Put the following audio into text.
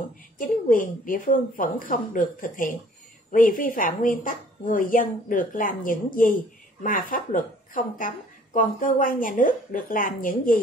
Chính quyền địa phương vẫn không được thực hiện vì vi phạm nguyên tắc người dân được làm những gì mà pháp luật không cấm, còn cơ quan nhà nước được làm những gì.